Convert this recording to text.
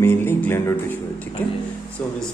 Mainly glandular tissue है, ठीक है। सो।